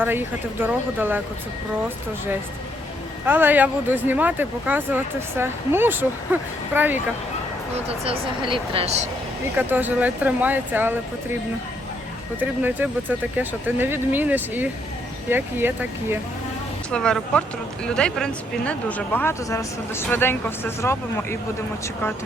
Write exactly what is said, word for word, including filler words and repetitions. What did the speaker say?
Зараз їхати в дорогу далеко, це просто жесть. Але я буду знімати, показувати все. Мушу. Прав, Віка? Ну, то це взагалі треш. Віка теж ледь тримається, але потрібно. Потрібно йти, бо це таке, що ти не відміниш, і як є, так є. Пішла в аеропорт, людей, в принципі, не дуже багато. Зараз швиденько все зробимо і будемо чекати.